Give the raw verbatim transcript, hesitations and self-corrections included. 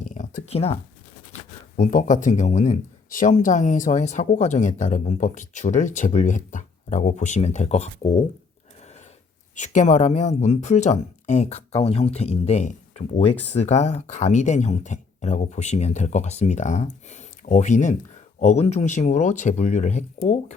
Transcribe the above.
특히나 문법 같은 경우는 시험장에서의 사고 과정에 따른 문법 기출을 재분류했다라고 보시면 될 것 같고, 쉽게 말하면 문풀전에 가까운 형태인데 좀 오엑스가 가미된 형태라고 보시면 될 것 같습니다. 어휘는 어근 중심으로 재분류를 했고.